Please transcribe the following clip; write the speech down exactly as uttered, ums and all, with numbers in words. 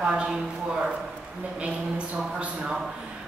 Applaud you for making this so personal.